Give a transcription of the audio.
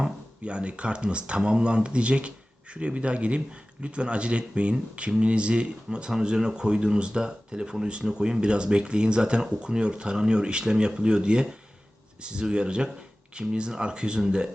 Yani kartınız tamamlandı diyecek. Şuraya bir daha geleyim. Lütfen acele etmeyin. Kimliğinizi masanın üzerine koyduğunuzda telefonun üstüne koyun. Biraz bekleyin. Zaten okunuyor, taranıyor, işlem yapılıyor diye sizi uyaracak. Kimliğinizin arka yüzünde.